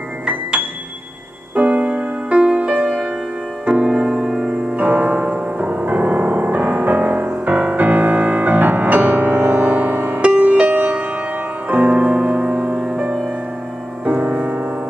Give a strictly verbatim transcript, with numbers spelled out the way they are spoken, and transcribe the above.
(no speech)